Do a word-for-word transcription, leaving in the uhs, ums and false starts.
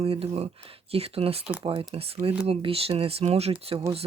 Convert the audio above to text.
Селидово, ті, хто наступають на Селидово, більше не зможуть цього зробити.